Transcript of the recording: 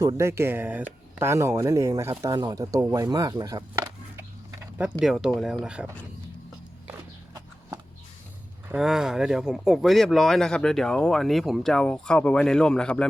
สุดได้แก่ตาหน่อนั่นเองนะครับ ตาหน่อจะโตไวมากนะครับ แป๊บเดียวโตแล้วนะครับ แล้วเดี๋ยวผมอบไว้เรียบร้อยนะครับเดี๋ยวอันนี้ผมจะเอาเข้าไปไว้ในร่มนะครับแล้ว